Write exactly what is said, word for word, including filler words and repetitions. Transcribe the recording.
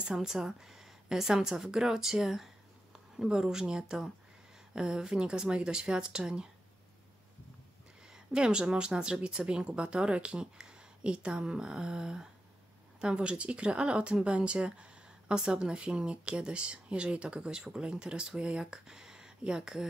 Samca, samca w grocie, bo różnie to wynika z moich doświadczeń. Wiem, że można zrobić sobie inkubatorek i, i tam, tam włożyć ikrę, ale o tym będzie osobny filmik kiedyś, jeżeli to kogoś w ogóle interesuje, jak, jak